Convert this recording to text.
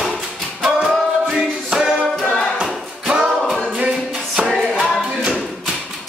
Oh, treat yourself right. Call my name, say I do.